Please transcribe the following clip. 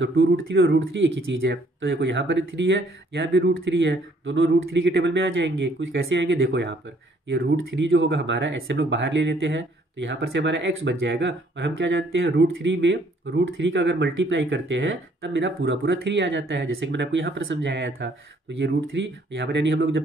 तो 2 √3 और √3 एक ही चीज़ है। तो देखो यहाँ पर 3 है, यहाँ भी √3 है, दोनों √3 के टेबल में आ जाएंगे। कुछ कैसे आएंगे देखो, यहाँ पर ये √3 जो होगा हमारा ऐसे हम लोग बाहर ले लेते हैं, तो यहाँ पर से हमारा x बच जाएगा। और हम क्या जानते हैं, √3 में √3 का अगर मल्टीप्लाई करते हैं तब मेरा पूरा पूरा 3 आ जाता है, जैसे कि मैंने आपको यहाँ पर समझाया था। तो ये √3 यहाँ पर यानी हम लोग जब